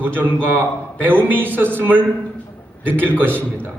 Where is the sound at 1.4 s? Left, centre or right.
Right.